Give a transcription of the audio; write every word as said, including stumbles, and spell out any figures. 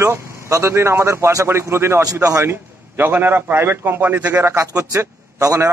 ততদিন আমাদের পয়সা কড়ি কোনোদিনও অসুবিধা হয়নি। যখন এরা প্রাইভেট কোম্পানি থেকে এরা কাজ করছে, তখন এরা।